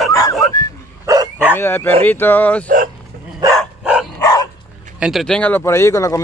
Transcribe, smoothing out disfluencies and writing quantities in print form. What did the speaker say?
Comida de perritos. Entreténgalo por ahí con la comida.